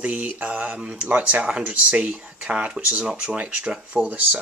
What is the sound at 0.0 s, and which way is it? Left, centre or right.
Speech, right.